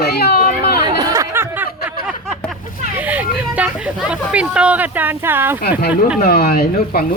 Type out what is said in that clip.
ยอมอ่ะ จะ ปิ่นโตกับจานชาม อ่ะถ่ายรูปหน่อยนู้นฝั่งนู้น